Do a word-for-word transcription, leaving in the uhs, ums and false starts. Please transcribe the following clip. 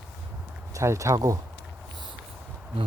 잘 자고.